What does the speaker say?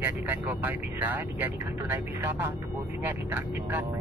Dijadikan GoPay bisa, dijadikan tunai bisa Pak. Untuk OD-nya kita aktifkan.